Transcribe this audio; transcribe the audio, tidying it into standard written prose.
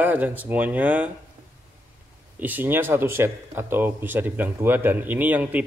Dan semuanya isinya satu set atau bisa dibilang dua. Dan ini yang tipe